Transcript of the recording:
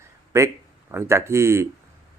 เป๊กหลังจากที่